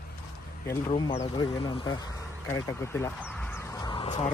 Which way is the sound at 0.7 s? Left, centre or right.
Centre.